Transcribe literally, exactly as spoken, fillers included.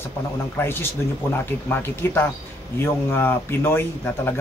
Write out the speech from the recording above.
Sa panahon ng crisis, doon niyo po nakik- makikita yung uh, Pinoy na talaga.